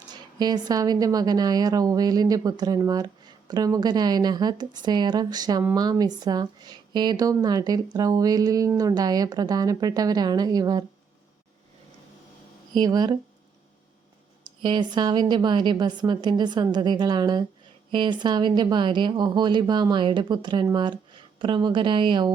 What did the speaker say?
ഏസാവിന്റെ മകനായ റെഊവേലിന്റെ പുത്രന്മാർ: പ്രമുഖരായ നഹത്ത്, സേറഹ്, ശമ്മാ, മിസ്സാ. ഏദോം നാട്ടിൽ റെഊവേലിൽനിന്നുണ്ടായ പ്രധാനപ്പെട്ടവരാണ് ഇവർ. ഇവർ ഏസാവിന്റെ ഭാര്യ ബസ്മത്തിന്റെ സന്തതികളാണ്. ഏസാവിന്റെ ഭാര്യ ഒഹൊലിബാമായുടെ പുത്രന്മാർ: പ്രമുഖരായ.